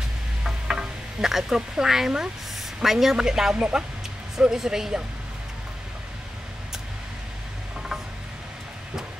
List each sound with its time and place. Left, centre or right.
0.4 s a sound: centre
2.8 s speech: centre
3.5 s speech: right
4.4 s speech: centre